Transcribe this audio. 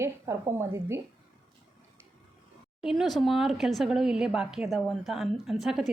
ಕರ್ಕೊಂಬಂದಿದ್ವಿ. ಇನ್ನೂ ಸುಮಾರು ಕೆಲಸಗಳು ಇಲ್ಲೇ ಬಾಕಿ ಅದಾವು ಅಂತ ಅನ್ಸಾಕತ್ತಿತ್ತು.